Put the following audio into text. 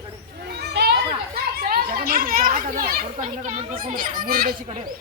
ಮೂರು ದೇಶ ಕಡೆ.